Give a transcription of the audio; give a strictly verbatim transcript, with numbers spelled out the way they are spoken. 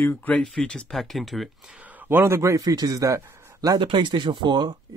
Great features packed into it. One of the great features is that, like the PlayStation four,